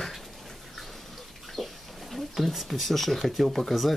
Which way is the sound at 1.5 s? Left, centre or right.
Centre.